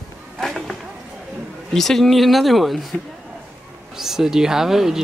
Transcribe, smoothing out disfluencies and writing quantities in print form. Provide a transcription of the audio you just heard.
You said you need another one. So do you have it or do you